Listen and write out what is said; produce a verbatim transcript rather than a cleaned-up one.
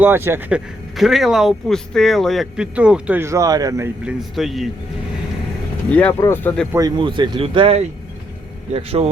Плач, як крила опустило, як петух той жарений, блін, стоїть. Я просто не пойму цих людей. Якщо.